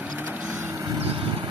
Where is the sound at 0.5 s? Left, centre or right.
Right.